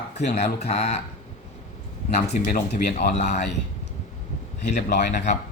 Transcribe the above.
เครื่องแล้วลูกค้า นำซิมไปลงทะเบียนออนไลน์ ให้เรียบร้อยนะครับ